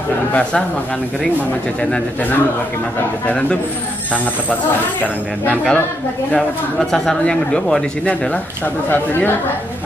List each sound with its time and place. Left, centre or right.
0.3 s a man's voice: centre
3.3 s a man's voice: centre
5.0 s a man's voice: centre
6.3 s a man's voice: centre; by 9.3 s left